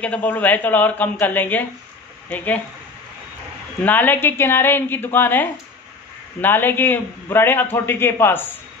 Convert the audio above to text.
तो बबलू भाई थोड़ा और कम कर लेंगे, ठीक है। नाले के किनारे इनकी दुकान है, नाले की बुराड़ी अथॉरिटी के पास।